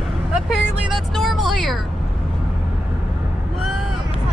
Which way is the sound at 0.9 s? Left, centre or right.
Centre.